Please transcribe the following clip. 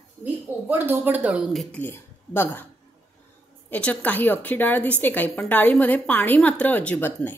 मी ओबडधोबड दळून घेतली. बघा, याच्यात काही अख्खी डाळ दिसते काही, पण डाळीमध्ये पाणी मात्र अजिबात नाही.